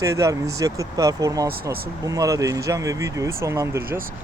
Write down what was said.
Eder miyiz? Yakıt performansı nasıl? Bunlara değineceğim ve videoyu sonlandıracağız.